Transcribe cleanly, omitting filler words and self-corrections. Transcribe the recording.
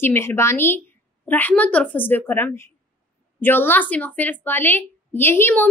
की मेहरबानी, रहमत और फ़ज़ल करम है। जो अल्लाह से मग़फ़िरत वाले यही।